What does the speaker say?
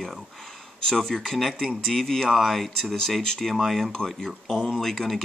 So if you're connecting DVI to this HDMI input, you're only going to